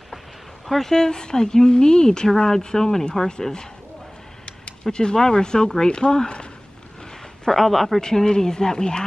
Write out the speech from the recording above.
Horses, like, you need to ride so many horses, which is why we're so grateful for all the opportunities that we